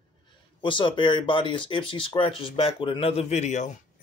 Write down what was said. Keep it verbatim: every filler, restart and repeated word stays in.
What's up, everybody? It's Ipsy Scratchers back with another video.